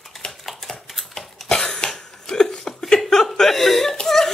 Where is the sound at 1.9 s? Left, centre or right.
Centre.